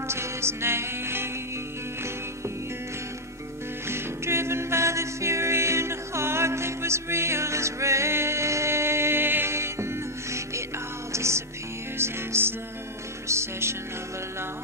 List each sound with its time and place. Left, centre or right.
0.1 s music: right
3.8 s music: right